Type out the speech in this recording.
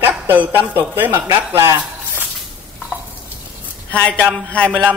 Cách từ tâm trục tới mặt đất là 225.